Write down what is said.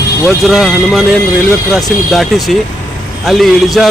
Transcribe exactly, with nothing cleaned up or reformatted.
ವಜ್ರ ಹನುಮಾನ್ ಏನು railway crossing ದಾಟಿಸಿ ಅಲ್ಲಿ ಇಳಿಜಾರು.